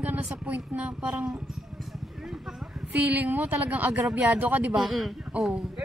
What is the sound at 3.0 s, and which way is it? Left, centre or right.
Speech, right.